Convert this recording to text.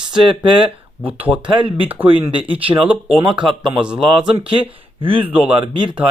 XRP bu total Bitcoin'de içine alıp 10'a katlaması lazım ki 100 dolar bir tane.